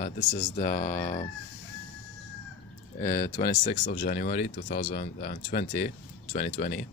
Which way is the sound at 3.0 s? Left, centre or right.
Left.